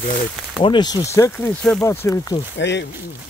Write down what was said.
Oni su sekli i sve bacili tu. E,